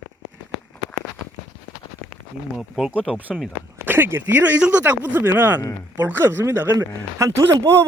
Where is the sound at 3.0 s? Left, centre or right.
Centre.